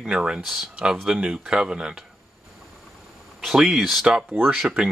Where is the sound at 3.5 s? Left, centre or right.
Centre.